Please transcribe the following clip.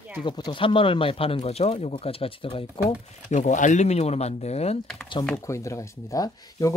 이거 보통 3만 얼마에 파는 거죠. 요거까지 같이 들어가 있고, 요거 알루미늄으로 만든 전부 코인 들어가 있습니다. 요거.